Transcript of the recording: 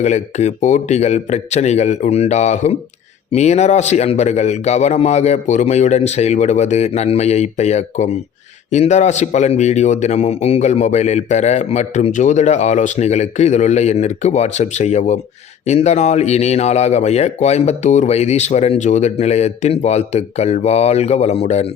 போட்டிகள், பிரச்சனைகள் உண்டாகும். மீனராசி அன்பர்கள் கவனமாக பொறுமையுடன் செயல்படுவது நன்மையை பயக்கும். இந்த ராசி பலன் வீடியோ தினமும் உங்கள் மொபைலில் பெற மற்றும் ஜோதிட ஆலோசனைகளுக்கு இதில் உள்ள எண்ணிற்கு வாட்ஸ்அப் செய்யவும். இந்த நாள் இனிய நாளாக அமைய கோயம்புத்தூர் வைத்தீஸ்வரன் ஜோதிட நிலையத்தின் வாழ்த்துக்கள். வாழ்க வளமுடன்.